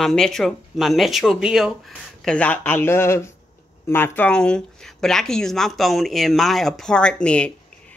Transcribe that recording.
My Metro bill, because I love my phone, but I can use my phone in my apartment.